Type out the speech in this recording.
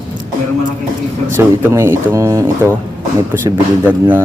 So ito may posibilidad na.